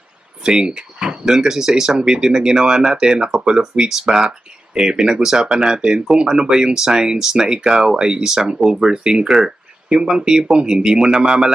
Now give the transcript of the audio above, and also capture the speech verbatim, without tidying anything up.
Think. Doon kasi sa isang video na ginawa natin a couple of weeks back, eh, pinag-usapan natin kung ano ba yung signs na ikaw ay isang overthinker. Yung bang tipong hindi mo namamalayan.